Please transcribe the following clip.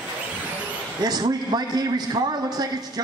This week, Mike Avery's car looks like it's